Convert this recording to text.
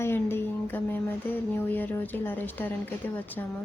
Hi అండి, ఇంకా మేమైతే న్యూ ఇయర్ రోజు ఇలా రెస్టారెంట్కి అయితే వచ్చాము.